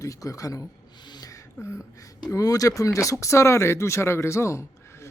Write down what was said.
있고요, 간혹. 요 제품 이제 속사라 레두샤라 그래서.